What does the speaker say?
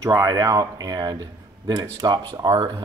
dry it out, and then it stops our